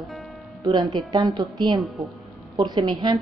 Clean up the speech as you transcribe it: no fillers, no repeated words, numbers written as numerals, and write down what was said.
Durante tanto tiempo por semejante.